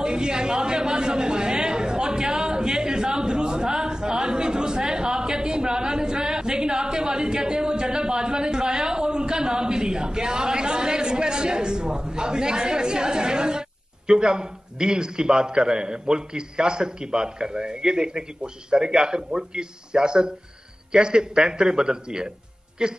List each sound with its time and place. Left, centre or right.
0.0 s a man's voice: right